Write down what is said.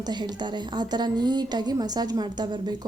ಅಂತ ಹೇಳ್ತಾರೆ, ಆ ಥರ ನೀಟಾಗಿ ಮಸಾಜ್ ಮಾಡ್ತಾ ಬರಬೇಕು.